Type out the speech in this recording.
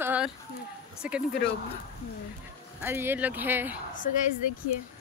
और second group और ये लोग है। सो गाइस देखिए।